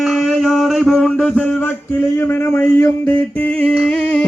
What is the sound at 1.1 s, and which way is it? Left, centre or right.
Speech, centre.